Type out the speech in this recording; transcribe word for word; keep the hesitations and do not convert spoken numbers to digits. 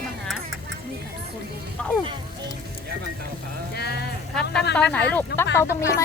มาหา นี่ค่ะทุกคนดูเอ้า ครับตั้งเตาไหนลูก ตั้งเตาตรงนี้ไหม